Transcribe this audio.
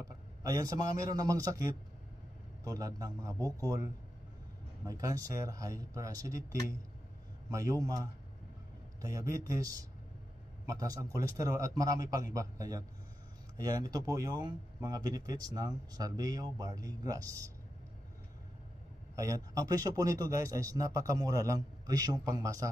Ayan, sa mga meron namang sakit tulad ng mga bukol, may cancer, hyperacidity, myoma, diabetes, mataas ang kolesterol at marami pang iba. Ayan. Ayan, ito po yung mga benefits ng Salveo Barley Grass. Ayan, ang presyo po nito guys ay napakamura lang, presyong pangmasa.